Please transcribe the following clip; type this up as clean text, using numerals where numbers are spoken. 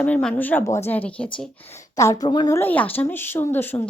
মানুষরা বজায় রেখেছে। তার প্রমাণ হলো এই আসামের সুন্দর সুন্দর।